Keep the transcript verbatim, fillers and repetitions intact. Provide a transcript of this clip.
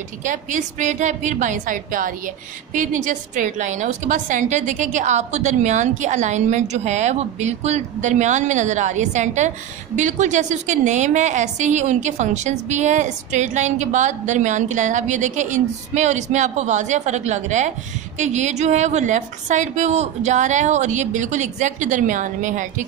ठीक है। फिर स्ट्रेट है, फिर बाईं साइड पे आ रही है, फिर नीचे स्ट्रेट लाइन है। उसके बाद सेंटर देखें कि आपको दरमियान की अलाइनमेंट जो है वो बिल्कुल दरमियान में नज़र आ रही है। सेंटर बिल्कुल जैसे उसके नेम है ऐसे ही उनके फंक्शंस भी है। स्ट्रेट लाइन के बाद दरमियान की लाइन। अब ये देखें इसमें और इसमें आपको वाज़ेह फ़र्क लग रहा है कि ये जो है वो लेफ़्ट साइड पे वो जा रहा है और ये बिल्कुल एग्जैक्ट दरमियान में है, ठीक।